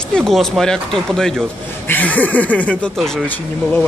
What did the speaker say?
Снегу, смотря кто подойдет. Это тоже очень немаловажно.